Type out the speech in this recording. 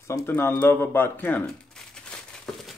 Something I love about Canon.